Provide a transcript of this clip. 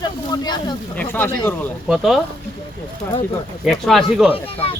180 ঘর বলে। কত? 180 ঘর।